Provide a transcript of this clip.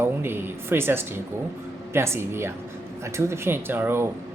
လုံးတွေ phrases တွေကိုပြန်စီပေးရအောင်။အထူးသဖြင့်ကျွန်တော်တို့